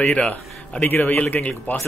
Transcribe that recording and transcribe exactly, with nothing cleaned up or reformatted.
வெயிரா அடிக்கிற வெயிலுக்கு எங்களுக்கு பாஸ்.